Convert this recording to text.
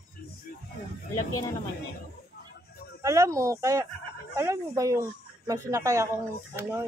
Ilagyan na naman niya. Alam mo ba yung may sinakay akong ano,